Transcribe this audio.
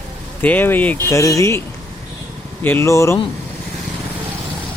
தேவையை கருதி எல்லோரும்.